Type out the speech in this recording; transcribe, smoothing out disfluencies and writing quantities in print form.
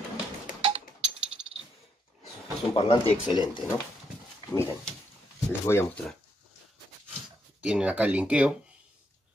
Es un parlante excelente, ¿no? Miren, les voy a mostrar. Tienen acá el linkeo.